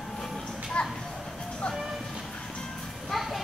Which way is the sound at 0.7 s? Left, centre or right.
Left.